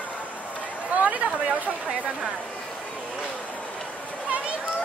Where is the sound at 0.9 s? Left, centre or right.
Right.